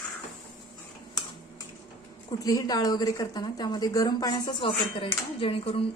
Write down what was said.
कुठलीही डाळ वगैरे करताना त्यामध्ये गरम पाण्याचाच वापर करायचा, जेणेकरून.